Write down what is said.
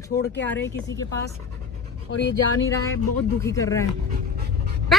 छोड़ के आ रहे हैं किसी के पास और ये जा नहीं रहा है, बहुत दुखी कर रहा है।